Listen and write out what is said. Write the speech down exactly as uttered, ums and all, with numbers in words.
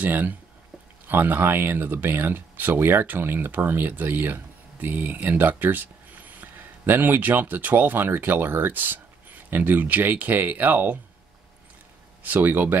In on the high end of the band, so we are tuning the permeate the uh, the inductors. Then we jump to twelve hundred kilohertz and do J K L. So we go back.